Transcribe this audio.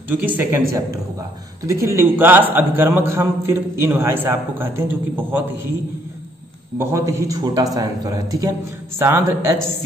जो कि second chapter होगा। तो देखिए ल्यूकास अभिकर्मक हम फिर इन भाई साहब को कहते हैं, जो कि बहुत ही छोटा सा आंसर है, ठीक है। सांद्र